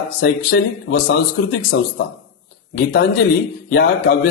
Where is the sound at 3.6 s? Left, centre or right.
Left.